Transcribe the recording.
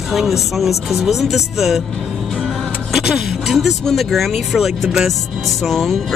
Playing this song is because wasn't this the didn't this win the Grammy for like the best song?